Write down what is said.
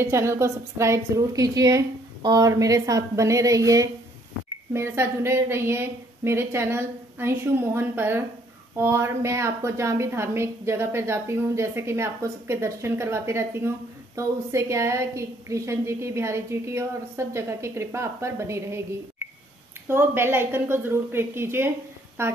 Channel को subscribe ज़रूर कीजिए और मेरे साथ बने रहिए, मेरे साथ जुड़े रहिए मेरे चैनल अंशु मोहन पर। और मैं आपको जहाँ भी धार्मिक जगह पर जाती हूँ, जैसे कि मैं आपको सबके दर्शन करवाती रहती हूँ, तो उससे क्या है कि कृष्ण जी की, बिहारी जी की और सब जगह की कृपा आप पर बनी रहेगी। तो बेल आइकन को ज़रूर क्लिक कीजिए।